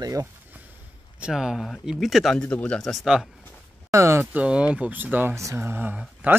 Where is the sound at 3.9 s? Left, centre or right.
Right.